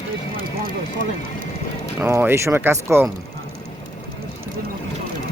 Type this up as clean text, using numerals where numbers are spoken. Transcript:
ও, এই সময় কাজ কম।